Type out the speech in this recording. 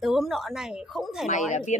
Từ hôm nọ này không thể nói được.